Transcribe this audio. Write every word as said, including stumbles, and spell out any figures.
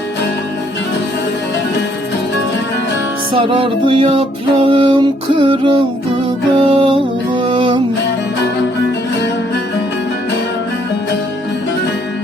Sarardı yaprağım, kırıldı dalım.